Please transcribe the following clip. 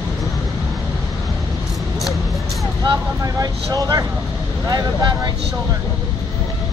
Pop on my right shoulder. I have a bad right shoulder.